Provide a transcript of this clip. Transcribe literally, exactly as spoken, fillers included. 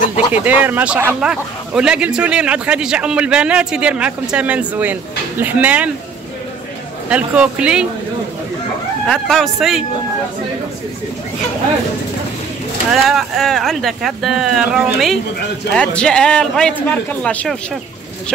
بلدي كيداير ما شاء الله. ولا قلتوا لي من عند خديجة ام البنات يدير معكم ثمن زوين. الحمام، الكوكلي، الطوسي، آه عندك هاد الرومي، هاد البيض تبارك الله. شوف شوف.